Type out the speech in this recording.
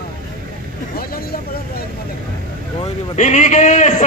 इन्हीं के।